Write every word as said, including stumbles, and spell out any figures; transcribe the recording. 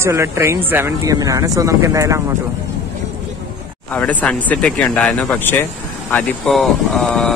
ഉള്ള train seven P എമ്മിനാണ്. So നമുക്ക് എന്തായാലും അങ്ങോട്ട് പോകാം. അവിടെ സൺസെറ്റ് ഒക്കെ ഉണ്ടായിരുന്നു, പക്ഷെ അതിപ്പോ.